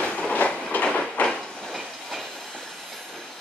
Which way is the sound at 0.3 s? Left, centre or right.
Left.